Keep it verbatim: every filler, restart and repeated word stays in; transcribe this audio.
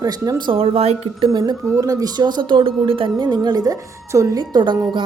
പ്രശ്നം സോൾവായി കിട്ടുമെന്ന് പൂർണ്ണ വിശ്വാസത്തോടു കൂടി തന്നെ നിങ്ങളിത് ചൊല്ലി തുടങ്ങുക.